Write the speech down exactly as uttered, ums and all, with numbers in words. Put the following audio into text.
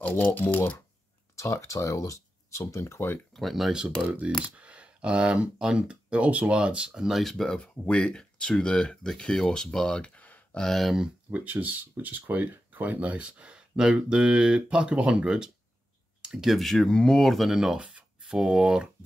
A lot more tactile. There's something quite, quite nice about these. Um, and it also adds a nice bit of weight to the, the Chaos bag, um, which is which is quite, quite nice. Now, the pack of a hundred gives you more than enough for